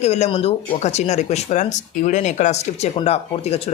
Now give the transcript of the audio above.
వెళ్ళే ముందు ఒక చిన్న రిక్వెస్ట్ ఫ్రెండ్స్, ఈ వీడియోని ఎక్కడ స్కిప్ చేయకుండా పూర్తిగా చూడండి.